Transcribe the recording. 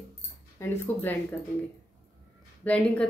And इसको blend कर देंगे। ब्लेंडिंग कर।